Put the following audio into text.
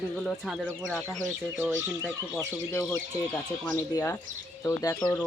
এগুলো ছাদের ওপর রাখা হয়েছে, তো এখানটায় খুব অসুবিধেও হচ্ছে গাছে পানি দেওয়া। তো দেখো।